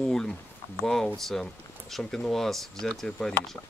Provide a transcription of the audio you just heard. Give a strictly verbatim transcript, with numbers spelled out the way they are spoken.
Ульм, Бауцен, Шампенуаз, взятие Парижа.